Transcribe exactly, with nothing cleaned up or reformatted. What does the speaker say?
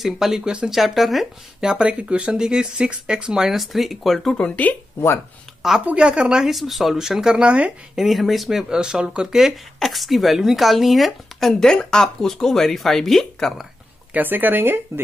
Simple equation chapter है। यहाँ पर एक इक्वेशन दी गई six x minus three equal to twenty one. आपको क्या करना है, इसमें सॉल्यूशन करना है, यानी हमें इसमें सॉल्व करके x की वैल्यू निकालनी है एंड then आपको उसको वेरीफाई भी करना है। कैसे करेंगे?